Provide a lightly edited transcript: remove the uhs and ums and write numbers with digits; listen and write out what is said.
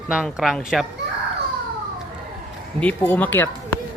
Ng crankshaft. Hindi po umakyat.